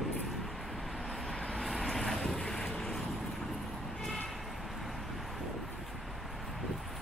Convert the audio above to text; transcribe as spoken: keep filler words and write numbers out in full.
(no speech)